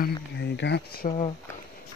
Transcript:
ଘାସ।